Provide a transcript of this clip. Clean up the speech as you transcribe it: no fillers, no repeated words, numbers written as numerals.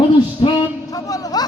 অনুষ্ঠান।